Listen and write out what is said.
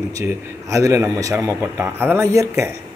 இருந்துச்சு, அதில் நம்ம சிரமப்பட்டோம். அதெல்லாம் இயற்கை.